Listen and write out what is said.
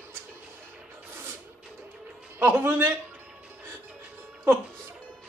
危ね。